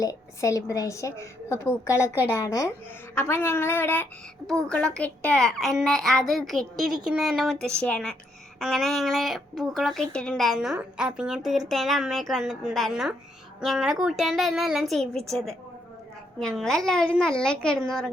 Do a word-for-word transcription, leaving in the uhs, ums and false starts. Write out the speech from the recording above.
Celebration. അപ്പോൾ പൂക്കളൊക്കെ ഇടാണ്. അപ്പം ഞങ്ങളിവിടെ പൂക്കളൊക്കെ ഇട്ട് എന്നെ അത് കെട്ടിയിരിക്കുന്നത് എന്റെ മുത്തശ്ശിയാണ്. അങ്ങനെ ഞങ്ങൾ പൂക്കളൊക്കെ ഇട്ടിട്ടുണ്ടായിരുന്നു. അപ്പം ഞാൻ തീർത്തേന്റെ അമ്മയൊക്കെ വന്നിട്ടുണ്ടായിരുന്നു. ഞങ്ങളെ കൂട്ടുകാരായിരുന്നു എല്ലാം ചെയ്യിപ്പിച്ചത്. ഞങ്ങളെല്ലാവരും നല്ല കിടന്നുറങ്ങ.